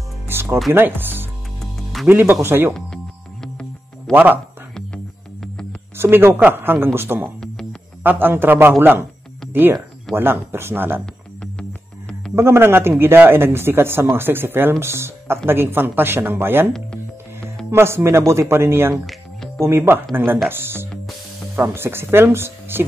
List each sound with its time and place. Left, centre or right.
0.3 s music: right
0.7 s speech: right
1.6 s music: centre
2.0 s speech: right
4.1 s speech: right
4.7 s music: centre
5.9 s speech: right
12.4 s speech: right
17.6 s speech: right
19.0 s music: centre
19.6 s speech: right